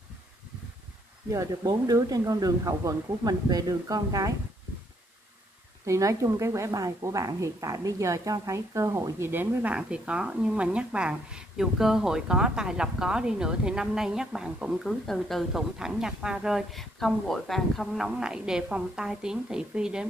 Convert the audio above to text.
Giờ được bốn đứa trên con đường hậu vận của mình về đường con cái. Thì nói chung cái quẻ bài của bạn hiện tại bây giờ cho thấy cơ hội gì đến với bạn thì có, nhưng mà nhắc bạn dù cơ hội có, tài lộc có đi nữa thì năm nay nhắc bạn cũng cứ từ từ thủng thẳng nhặt hoa rơi, không vội vàng, không nóng nảy, đề phòng tai tiếng thị phi đến.